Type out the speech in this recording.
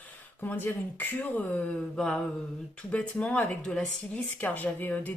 Comment dire, une cure, tout bêtement avec de la silice, car j'avais des